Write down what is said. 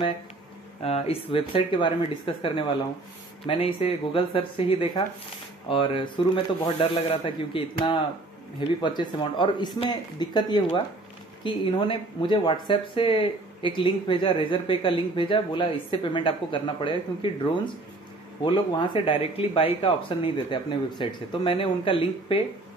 मैं इस वेबसाइट के बारे में डिस्कस करने वाला हूँ। मैंने इसे गूगल सर्च से ही देखा और शुरू में तो बहुत डर लग रहा था क्योंकि इतना heavy purchase amount, और इसमें दिक्कत ये हुआ कि इन्होंने मुझे व्हाट्सएप से एक लिंक भेजा, रेजरपे का लिंक भेजा, बोला इससे पेमेंट आपको करना पड़ेगा क्योंकि ड्रोन्स वो लोग वहां से डायरेक्टली बाई का ऑप्शन नहीं देते अपने वेबसाइट से। तो मैंने उनका लिंक पे